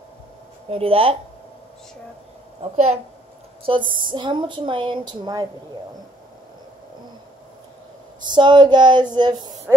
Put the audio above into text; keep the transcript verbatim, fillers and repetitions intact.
You wanna do that? Sure. Okay. So it's, how much am I into my video? Sorry guys if